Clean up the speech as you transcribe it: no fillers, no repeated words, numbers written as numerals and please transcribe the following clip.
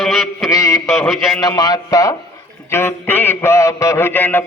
Savitri Bahujan Mata, Jyotiba Bahujan.